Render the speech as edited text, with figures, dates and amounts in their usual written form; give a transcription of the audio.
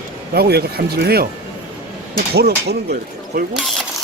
라고 얘가 감지를 해요. 그냥 거는 거예요. 이렇게 걸고.